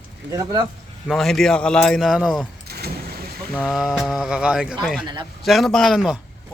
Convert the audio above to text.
Hindi na pala. Mga hindi akalain na ano, na kakain kami. Sir, ano pangalan mo?